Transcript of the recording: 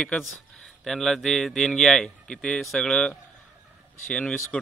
एकच त्यांना जे देणगी आहे की ते सगळं शेण विस्कट.